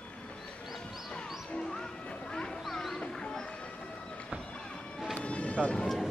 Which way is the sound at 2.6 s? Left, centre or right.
Centre.